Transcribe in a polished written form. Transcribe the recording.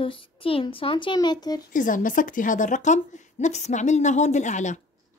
60 سنتيمتر. إذا مسكتي هذا الرقم نفس ما عملنا هون بالأعلى.